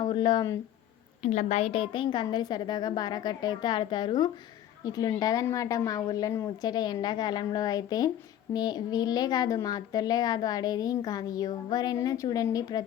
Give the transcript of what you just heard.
ఊర్లో ఇట్లా బయట అయితే ఇంకా అందరూ సరదాగా బారాకట్ట అయితే ఆడతారు. ఇట్లుంటుంది అనమాట మా ఊర్లో ముచ్చట ఎండాకాలంలో అయితే. వీళ్ళే కాదు, మా అత్తోళ్ళే కాదు ఆడేది, ఇంకా ఎవరైనా చూడండి.